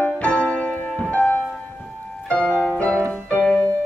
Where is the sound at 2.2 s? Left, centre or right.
Centre.